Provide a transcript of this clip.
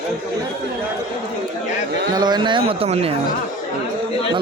40 ఉన్నాయా మొత్తం అన్నీ?